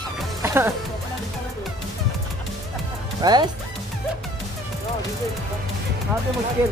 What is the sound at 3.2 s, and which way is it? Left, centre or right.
Speech, centre.